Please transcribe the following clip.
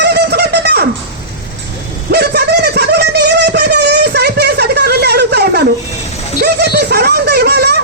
తలదించుకుంటున్నాం. మీరు చదివిన చదువులన్నీ ఏమైపోయినాయి? ఐపీఎస్ అధికారుల్ని అడుగుతా ఉన్నాను. బీజేపీ సవాల్గా ఇవాళ.